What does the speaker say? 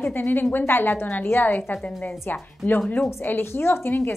Hay que tener en cuenta la tonalidad de esta tendencia. Los looks elegidos tienen que